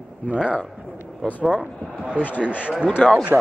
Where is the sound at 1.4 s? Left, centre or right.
Centre.